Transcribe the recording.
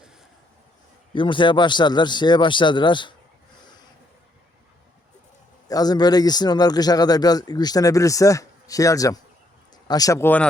Yumurtaya başladılar. Şeye başladılar. Yazın böyle gitsin, onlar kışa kadar biraz güçlenebilirse şey alacağım. Ahşap kovanı.